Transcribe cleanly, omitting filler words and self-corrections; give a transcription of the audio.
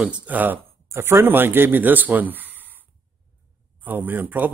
A friend of mine gave me this one. Oh man, probably.